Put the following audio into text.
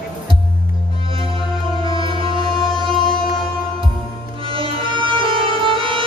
(no speech)